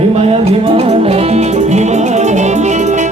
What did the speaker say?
Bhimaya भीमान भीमान.